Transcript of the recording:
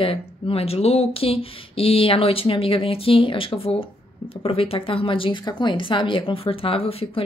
Não é de look. E à noite minha amiga vem aqui, eu acho que eu vou aproveitar que tá arrumadinho e ficar com ele, sabe? E é confortável, eu fico com ele.